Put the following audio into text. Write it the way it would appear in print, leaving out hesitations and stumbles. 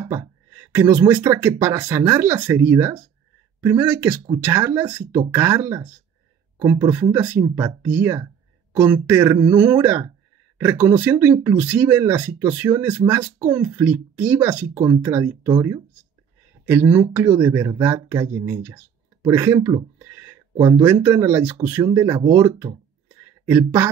Que nos muestra que para sanar las heridas, primero hay que escucharlas y tocarlas con profunda simpatía, con ternura, reconociendo inclusive en las situaciones más conflictivas y contradictorias el núcleo de verdad que hay en ellas. Por ejemplo, cuando entran a la discusión del aborto, el Papa